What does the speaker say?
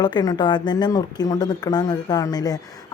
കേട്ടോ ആദ്യം തന്നെ നുറുക്കി കൊണ്ട് നിൽക്കണ നിങ്ങൾക്ക് കാണുന്നില്ലേ.